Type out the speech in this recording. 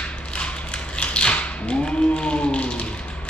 Ooh.